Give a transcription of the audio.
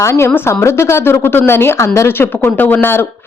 ధాన్యం సమృద్ధిగా దొరుకుతుందని అందరూ చెప్పుకుంటూ ఉన్నారు.